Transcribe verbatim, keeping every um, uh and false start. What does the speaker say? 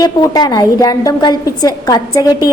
പൂട്ടാനായി രണ്ടും കൽപ്പിച്ച് കച്ചകെട്ടി.